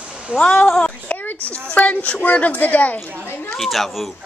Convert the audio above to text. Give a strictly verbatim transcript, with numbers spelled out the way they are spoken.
Whoa! Eric's French word of the day. Pitavu.